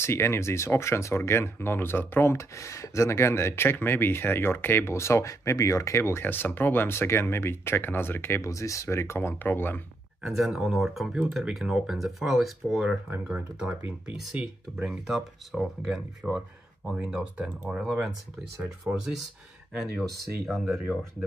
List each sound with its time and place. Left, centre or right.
0.0 s speech: left
8.5 s speech: left
10.2 s speech: centre
13.1 s speech: right
14.3 s speech: centre
20.4 s speech: centre